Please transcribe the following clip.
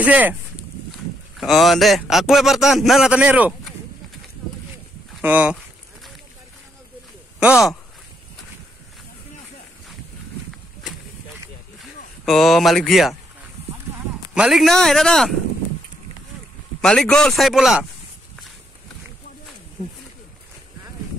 অ দে, আকৌ এবাৰ টান। না নাটানে আৰু। অ অ অ মালিক গিয়া, মালিক নাই দাদা, মালিক গ'ল চাই পলা।